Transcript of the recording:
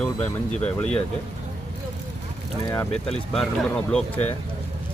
મેહુલભાઈ મંજીભાઈ વળિયા છે અને આ 4212 નંબરનો બ્લોક છે.